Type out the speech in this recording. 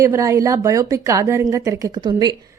దేవరాయల biopic ఆధారంగా తెరకెక్కుతుంది.